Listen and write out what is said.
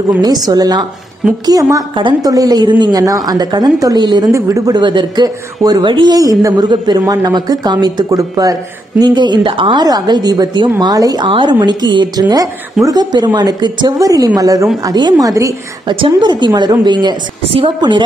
பெருகும்னே சொல்லலாம். முக்கியமா கடன் தொல்லையில இருந்தீங்கன்னா அந்த கடன் தொல்லையிலிருந்து விடுபடுவதற்கு ஒரு வழியை இந்த முருகப்பெருமான் நமக்கு காமித்து கொடுப்பார். நீங்க இந்த 6 அகல் தீபத்தையும் மாலை 6 மணிக்கு ஏற்றுங்க. முருகப்பெருமானுக்கு செவ்வரளி மலரும் அதே மாதிரி செம்பருத்தி மலரும் வைங்க. சிவப்பு நிற